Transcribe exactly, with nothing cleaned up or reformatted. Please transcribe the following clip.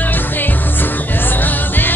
Safe.